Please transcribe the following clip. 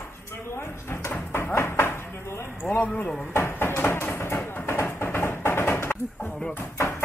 Ha? Olabilir, o da olabilir. Arvat.